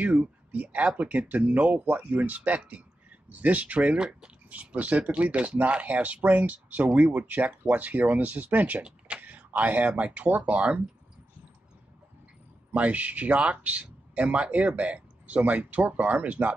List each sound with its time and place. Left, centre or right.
0.0 s speech: right
8.8 s a sound: right
9.2 s speech: right
12.7 s speech: right